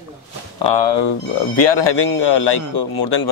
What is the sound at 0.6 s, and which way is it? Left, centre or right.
A man's voice, left.